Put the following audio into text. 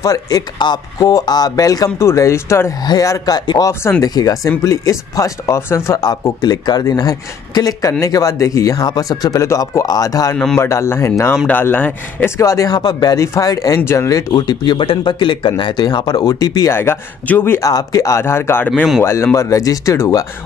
पर एक आपको welcome to register here का ऑप्शन दिखेगा। सिंपली इस फर्स्ट ऑप्शन पर आपको क्लिक कर देना है। क्लिक करने के बाद देखिए यहाँ पर सबसे पहले तो आपको आधार नंबर डालना है, नाम डालना है। इसके बाद यहाँ पर verified and generate OTP के बटन पर क्लिक करना है। तो यहाँ पर OTP आएगा, जो भी आपके आधार कार्ड में mobile number registered होगा।